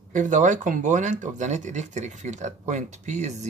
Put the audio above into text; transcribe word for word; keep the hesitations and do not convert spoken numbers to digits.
If the y component of the net electric field at point P is.